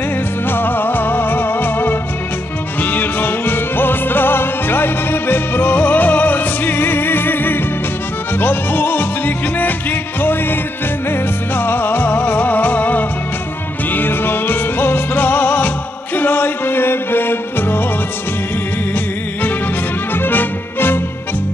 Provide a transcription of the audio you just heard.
Ne zna. Mirno uz pozdrav kraj tebe proći, ko putnik neki koji te ne zna. Mirno uz pozdrav kraj tebe proći.